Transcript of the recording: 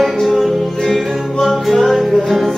จนลืมว่าเคยเกิด